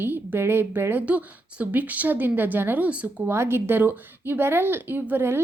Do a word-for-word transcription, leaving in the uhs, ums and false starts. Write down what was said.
ಬೆಳೆ ಬೆಳೆದು ಸುಭಿಕ್ಷದಿಂದ ಜನರು ಸುಖವಾಗಿದ್ದರು. ಇವರೆಲ್ಲ ಇವರೆಲ್ಲ.